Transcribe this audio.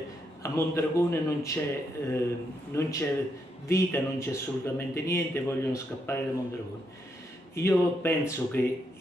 A Mondragone non c'è vita, non c'è assolutamente niente, vogliono scappare da Mondragone. Io penso che